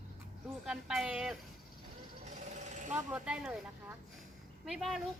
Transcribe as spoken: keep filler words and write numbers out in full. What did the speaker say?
ดูกันไป รอบรถได้เลยนะคะ ไม่บ้าลูก